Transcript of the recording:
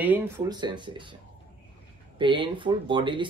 Painful sensation. Painful bodily.